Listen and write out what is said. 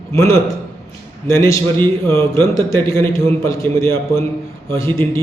म्हणत ज्ञानेश्वरी ग्रंथ त्या ठिकाणी ठेवून पालखीमध्ये आपण ही दिंडी.